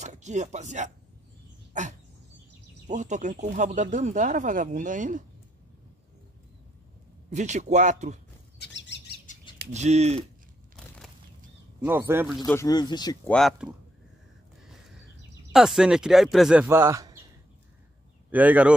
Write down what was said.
Aqui, rapaziada. Porra, tocando com o rabo da Dandara, vagabundo ainda. 24 de novembro de 2024. A cena é criar e preservar. E aí, garoto?